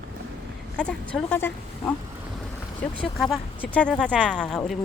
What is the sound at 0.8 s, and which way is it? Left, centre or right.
Speech, centre.